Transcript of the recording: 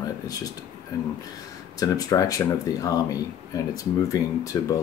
It's just it's an abstraction of the army, and it's moving to